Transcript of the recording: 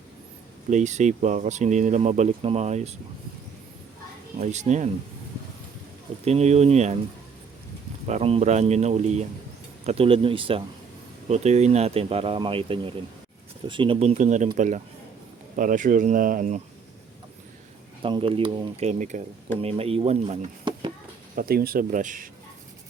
Play safe ba kasi hindi nila mabalik na maayos. Ayos na yan. Pag tinuyo nyo yan, parang brand new na uli yan. Katulad ng isa. Tutuyuin natin para makita nyo rin. So sinabon ko na rin pala para sure na ano, tanggal yung chemical kung may maiwan man. Pati yung sa brush.